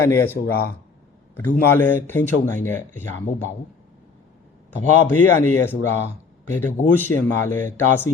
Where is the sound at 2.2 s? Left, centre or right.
Right.